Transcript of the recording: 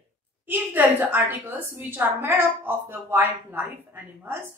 If there is articles which are made up of the wildlife animals,